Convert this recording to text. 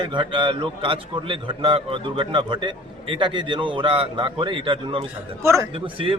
লোক কাজ করলে ঘটনা দুর্ঘটনা ঘটে, এটাকে যেন ওরা না করে, এটার জন্য আমি সাবধান। দেখুন, সেভ।